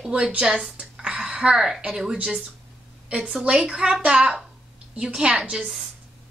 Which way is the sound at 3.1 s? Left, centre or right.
Right.